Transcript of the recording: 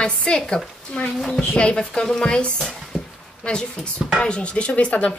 Mais seca. E aí vai ficando mais difícil. Ai, gente, deixa eu ver se tá dando.